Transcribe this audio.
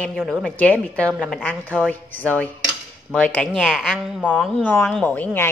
Vô nữa mình chế mì tôm là mình ăn thôi. Rồi mời cả nhà ăn món ngon mỗi ngày.